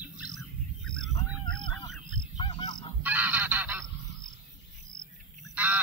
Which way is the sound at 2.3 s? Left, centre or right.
Centre.